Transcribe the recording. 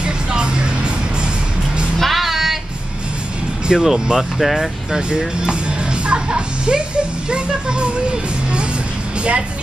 Your stalker. Bye. Get a little mustache right here. You could dress up for Halloween as a stalker. Yeah, it's an